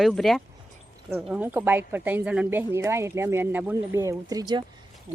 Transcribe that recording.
ઉભર્યા. હું કે બાઇક પર ત્રણ જણાને બેસીને રહેવાય, એટલે અમે અન્ના બુનને બે ઉતરી જો.